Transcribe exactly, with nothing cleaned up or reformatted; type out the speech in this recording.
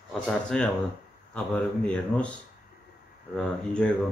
अचार चाहिँ अब तपाईँहरू पनि हेर्नुहोस् र इन्जोय गर्नु।